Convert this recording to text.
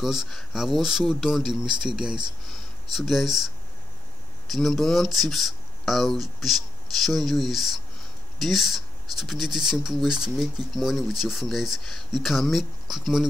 Because I've also done the mistake, guys. So guys, the number one tips I'll be showing you is this stupidity simple ways to make quick money with your phone, guys. You can make quick money.